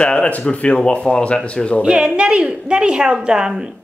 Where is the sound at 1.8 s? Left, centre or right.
Centre.